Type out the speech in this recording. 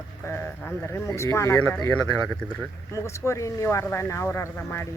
ಅಂದ್ರೆ ಮುಗಿಸ್ಕೊ. ಏನಂತ ಹೇಳಕತ್ತಿದ್ರಿ? ಮುಗಿಸ್ಕೋರಿ ನೀವು ಅರ್ಧ, ಅವ್ರ ಅರ್ಧ ಮಾಡಿ.